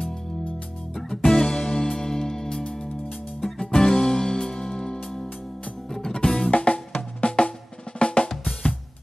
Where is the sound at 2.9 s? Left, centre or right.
Centre.